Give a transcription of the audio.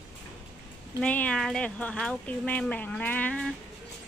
咩啊？你學校叫咩名啦？